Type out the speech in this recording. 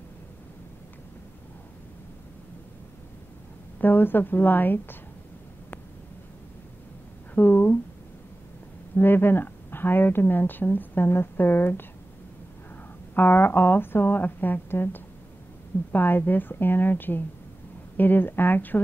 Those of light who live in higher dimensions than the third are also affected by this energy. It is actually